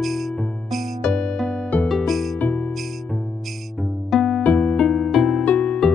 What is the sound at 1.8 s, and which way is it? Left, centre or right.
Music, centre.